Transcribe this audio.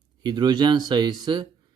Hidrojen sayısı.